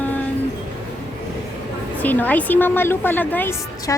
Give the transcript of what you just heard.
Sino? Ay, si Mama Lu pala, guys.